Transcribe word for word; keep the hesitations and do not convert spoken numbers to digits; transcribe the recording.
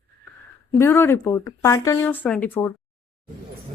Bureau report, Patan News twenty four.